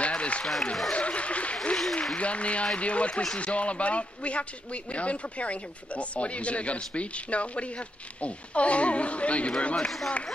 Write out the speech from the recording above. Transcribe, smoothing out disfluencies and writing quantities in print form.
That is fabulous. You got any idea what this is all about? We have to. We've been preparing him for this. What are you going to do? You got a speech? No. What do you have? Oh. Thank you very much.